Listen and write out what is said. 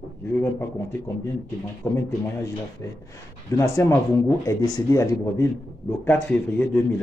Je ne vais même pas compter combien de témoignages il a fait. Donatien Mavoungou est décédé à Libreville le 4 février